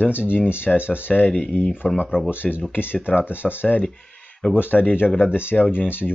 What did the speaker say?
Antes de iniciar essa série e informar para vocês do que se trata essa série, eu gostaria de agradecer a audiência de